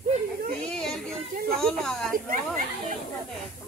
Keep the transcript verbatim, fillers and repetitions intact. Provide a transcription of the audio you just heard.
Sí, él de un solo agarró y ahí le.